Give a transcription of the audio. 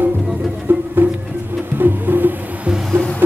(no speech)